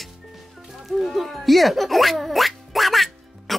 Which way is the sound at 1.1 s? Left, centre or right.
Centre.